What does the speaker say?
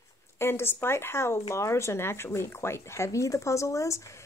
And despite how large and actually quite heavy the puzzle is,